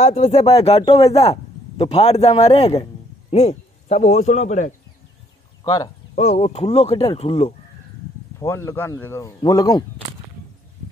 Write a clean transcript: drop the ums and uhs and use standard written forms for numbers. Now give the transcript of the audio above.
बात वैसे भाई घाटो वेजा तो फाट जा मारे के नी, सब होसणो पड़े। कर। ओ, वो ठुल्लो कटे ठुल्लो? फोन लगा न देखो। वो लगाऊं?